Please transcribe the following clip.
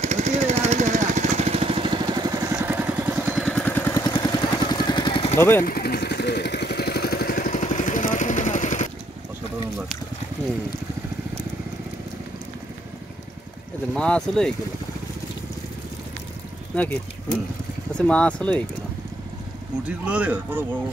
ধরবেন? অসাধারণ লাগছে। এই যে মাছ হলো এইগুলো নাকি? আচ্ছা, মাছ হলো এইগুলো। পুঁটিগুলো কত বড় বড়।